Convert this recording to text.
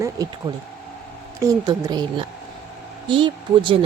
ಇಟ್ಕೊಳ್ಳಿ, ಏನು ತೊಂದರೆ ಇಲ್ಲ. ಈ ಪೂಜೆನ.